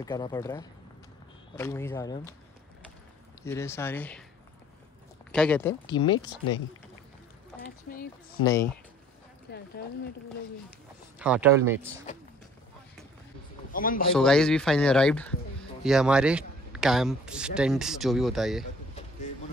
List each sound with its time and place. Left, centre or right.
0.0 s speech: centre
3.4 s speech: centre
5.3 s speech: centre
6.1 s speech: left
7.6 s speech: left
9.5 s speech: left
11.1 s speech: centre
13.7 s a man's voice: left
14.1 s speech: centre